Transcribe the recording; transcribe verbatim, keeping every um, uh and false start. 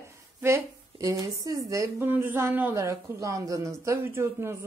Ve e, siz de bunu düzenli olarak kullandığınızda vücudunuzun